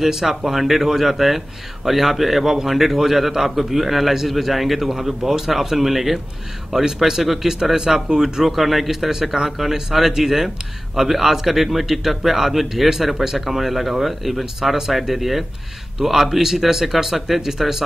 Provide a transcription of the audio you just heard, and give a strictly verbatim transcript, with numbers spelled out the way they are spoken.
जैसे आपको हंड्रेड हो जाता है और यहाँ पे अबव हंड्रेड हो जाता है तो आपको व्यू एनालिसिस पे जाएंगे तो वहाँ पे बहुत सारे ऑप्शन मिलेंगे और इस पैसे को किस तरह से आपको विड्रॉ करना है, किस तरह से कहाँ करना है, सारे चीज़ है। अभी आज का डेट में टिकटॉक पे आदमी ढेर सारे पैसा कमाने लगा हुआ है, इवन सारा साइट दे दिया है। तो आप भी इसी तरह से कर सकते हैं जिस तरह से।